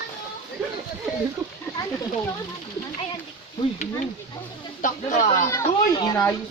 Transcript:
Ay, antik. Uy, Takka. Uy, inayos.